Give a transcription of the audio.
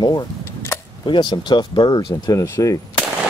More. We got some tough birds in Tennessee.